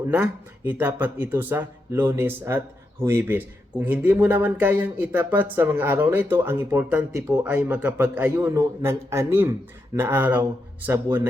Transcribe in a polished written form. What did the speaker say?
Na itapat ito sa Lunes at Huwebes. Kung hindi mo naman kayang itapat sa mga araw na ito, ang importante po ay makapag-ayuno ng 6 na araw sa buwan na.